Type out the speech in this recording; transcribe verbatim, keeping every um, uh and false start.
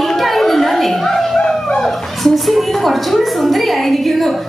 ആയില്ലല്ലോ അല്ലേ? സൂസി, നീ കുറച്ചുകൂടി സുന്ദരിയായിരിക്കുന്നു.